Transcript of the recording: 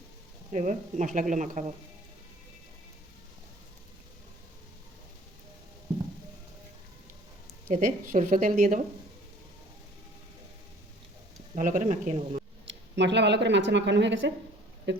এবার মশলাগুলো মাখাবো। এতে সরষে তেল দিয়ে দেবো, ভালো করে মাখিয়ে নেবো। মশলা ভালো করে মাছে মাখানো হয়ে গেছে।